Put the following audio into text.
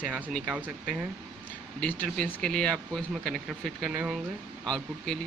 यहाँ से निकाल सकते हैं। डिजिटल पिन्स के लिए आपको इसमें कनेक्टर फिट करने होंगे आउटपुट के लिए।